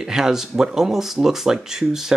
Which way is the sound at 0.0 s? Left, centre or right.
Centre.